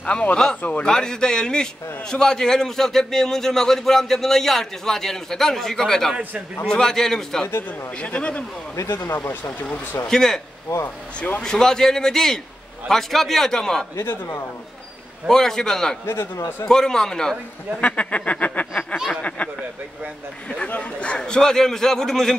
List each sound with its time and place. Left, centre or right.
0.0 s speech: left
0.8 s a man's voice: centre
7.4 s a man's voice: left
8.0 s speech: left
8.8 s a man's voice: left
9.3 s speech: left
10.0 s a man's voice: centre
10.7 s a man's voice: left
11.4 s a man's voice: centre
15.2 s a man's voice: centre
16.1 s a man's voice: left
16.6 s a man's voice: centre
17.7 s a man's voice: left; by 22.3 s centre